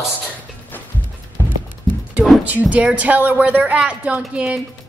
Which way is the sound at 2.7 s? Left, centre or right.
Centre.